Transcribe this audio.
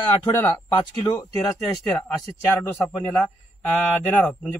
आठवड्याला 5 किलो 13 13 13 असे 4 डोस आपण याला देणार आहोत. म्हणजे.